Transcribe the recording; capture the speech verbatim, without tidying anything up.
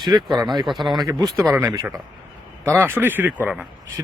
শিরেক করে না, এই কথাটা অনেকে বুঝতে পারে না এই বিষয়টা। তারা আসলেই শিরিক করে না।